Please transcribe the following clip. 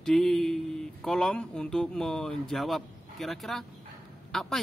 di kolom untuk menjawab kira-kira apa.